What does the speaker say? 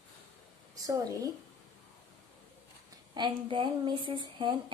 Sorry. And then Mrs. Hen.